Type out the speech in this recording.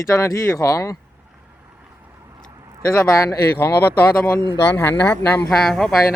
เจ้าหน้าที่ของ เทศบาลของอบตตำบลดอนหันนะครับนำพาเข้าไป